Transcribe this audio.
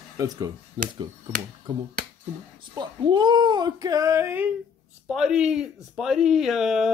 Let's go. Let's go. Come on, come on, come on. Whoa, okay. Spidey.